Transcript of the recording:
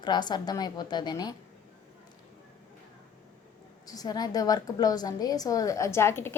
Cross అర్థమైపోతుంది అని. చూసారా, ఇది వర్క్ బ్లౌజ్ అండి. సో జాకెట్కి.